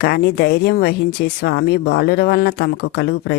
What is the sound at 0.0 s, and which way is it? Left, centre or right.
Speech, left.